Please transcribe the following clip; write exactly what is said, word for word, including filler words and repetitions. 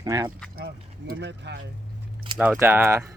นะครับ อ้าวมันไม่ถ่าย เราจะ